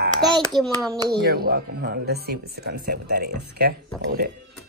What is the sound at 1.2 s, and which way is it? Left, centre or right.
Speech, right.